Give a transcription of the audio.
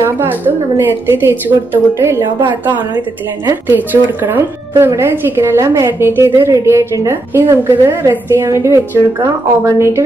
എല്ലാ ഭാഗത്തും നമ്മൾ നേരത്തെ തേച്ച് കൊടുത്ത കൂട്ട് എല്ലാ ഭാഗത്തും ആണോ വിധത്തിൽ തന്നെ തേച്ച് കൊടുക്കണം. ഇപ്പൊ നമ്മുടെ ചിക്കനെല്ലാം മാരിനേറ്റ് ചെയ്ത് റെഡി ആയിട്ടുണ്ട്. ഇനി നമുക്കിത് റെസ്റ്റ് ചെയ്യാൻ വേണ്ടി വെച്ചു കൊടുക്കാം. ഓവർനൈറ്റ്.